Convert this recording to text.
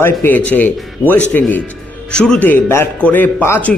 পেয়েছে West Indies. শুরুতে bat করে 5।